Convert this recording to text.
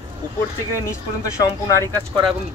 উপর থেকে নিচ পর্যন্ত সম্পূর্ণ আরি কাজ করা এবং।